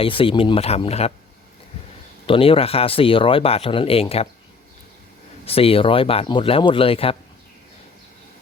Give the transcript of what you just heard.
4 มิลมาทำนะครับ ตัวนี้ราคา 400 บาทเท่านั้นเองครับ 400 บาทหมดแล้วหมดเลยครับ